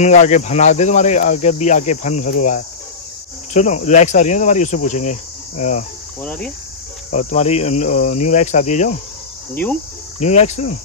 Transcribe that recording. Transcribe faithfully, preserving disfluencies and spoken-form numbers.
आके फन आते तुम्हारे आके भी आके फन शुरू हुआ है। सुनो, जो एक्स आ रही है तुम्हारी, उससे पूछेंगे। कौन आ रही है? और तुम्हारी न्यू एक्स आती है जो new new x.